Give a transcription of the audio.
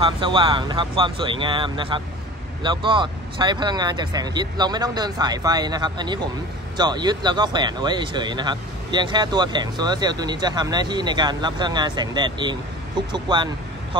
ความสว่างนะครับ ความสวยงามนะครับ แล้วก็ใช้พลังงานจากแสงอาทิตย์ เราไม่ต้องเดินสายไฟนะครับ อันนี้ผมเจาะยึดแล้วก็แขวนเอาไว้เฉยๆนะครับ เพียงแค่ตัวแผงโซลาร์เซลล์ตัวนี้จะทำหน้าที่ในการรับพลังงานแสงแดดเองทุกๆวัน